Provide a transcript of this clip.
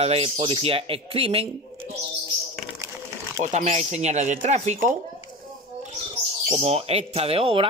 De policía es crimen. O también hay señales de tráfico, como esta de obra.